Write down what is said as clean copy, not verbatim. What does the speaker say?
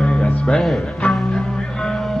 That's bad.